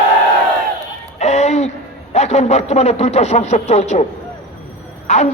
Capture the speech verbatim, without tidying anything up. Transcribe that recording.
এই এখন বর্তমানে দুইটা সংসদ চলছে। আইন।